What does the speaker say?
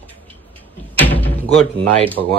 Good night भगवान।